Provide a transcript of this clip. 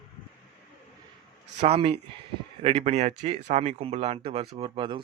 சாமி ரெடி பண்ணியாச்சு. சாமி கும்பிடலான்ட்டு வருஷ பிறப்பு அதுவும்.